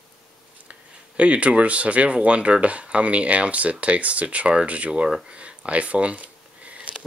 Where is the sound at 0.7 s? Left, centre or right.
Right.